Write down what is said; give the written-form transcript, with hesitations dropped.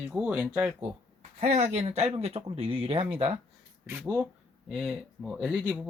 길고 얘는 짧고, 사용하기에는 짧은 게 조금 더 유리합니다. 그리고 예, 뭐 LED 부분.